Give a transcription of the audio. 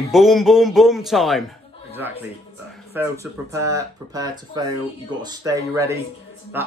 Boom, boom, boom time. Exactly. Fail to prepare, prepare to fail. You've got to stay ready. That